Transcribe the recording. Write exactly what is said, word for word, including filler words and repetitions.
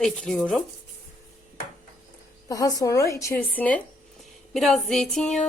Ekliyorum. Daha sonra içerisine biraz zeytinyağı.